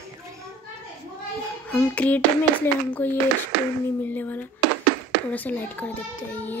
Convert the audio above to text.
हम क्रिएटिव में इसलिए हमको ये स्टोन नहीं मिलने वाला। थोड़ा सा लाइट कर देते हैं ये।